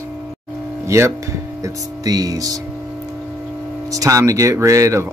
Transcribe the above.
Yep, it's these. It's time to get rid of